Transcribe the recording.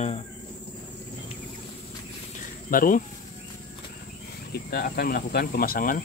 Baru kita akan melakukan pemasangan.